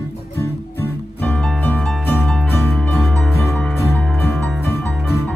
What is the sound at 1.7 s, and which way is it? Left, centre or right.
Music, left.